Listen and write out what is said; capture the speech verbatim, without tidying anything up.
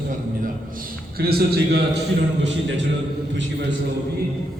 생각합니다. 그래서 제가 추진하는 것이 내촌 도시개발 사업이.